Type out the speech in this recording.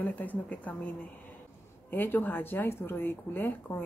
Le está diciendo que camine. Ellos allá y su ridiculez con